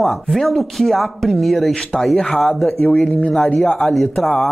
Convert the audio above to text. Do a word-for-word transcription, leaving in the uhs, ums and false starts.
Lá. Vendo que a primeira está errada, eu eliminaria a letra A.